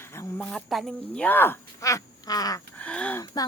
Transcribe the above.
Ang mga tanim nyo.